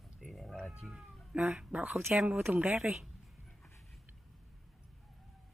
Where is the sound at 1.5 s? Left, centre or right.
Centre.